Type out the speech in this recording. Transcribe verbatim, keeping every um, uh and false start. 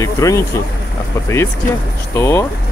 Электроники, а в По-турецки что?